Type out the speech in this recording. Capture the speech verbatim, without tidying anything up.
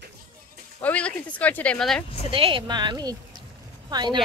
What are we looking to score today, Mother? Today, mommy. Oh, yeah.